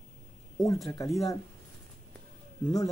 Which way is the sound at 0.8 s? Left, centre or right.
Centre.